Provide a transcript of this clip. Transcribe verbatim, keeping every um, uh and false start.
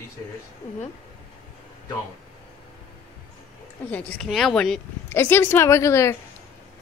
Are you serious? Mm-hmm. Don't. Okay, just kidding. I wouldn't. It saves my regular.